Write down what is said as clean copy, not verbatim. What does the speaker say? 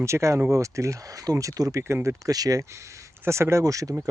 तुमचे काय अनुभव असतील, तुमची तूर एकंदरीत कशी आहे, त्या सगळ्या गोष्टी तुम्ही.